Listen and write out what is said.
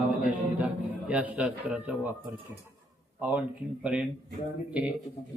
सुद्धा या शास्त्राचा वापर केला. पावनखिंडपर्यंत ते.